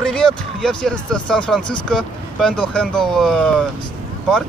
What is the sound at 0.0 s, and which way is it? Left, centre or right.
Speech, centre.